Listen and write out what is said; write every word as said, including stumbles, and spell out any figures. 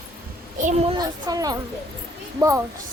એ મુની છે ને બહુ.